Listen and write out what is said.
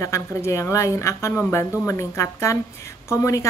Rekan kerja yang lain akan membantu meningkatkan komunikasi.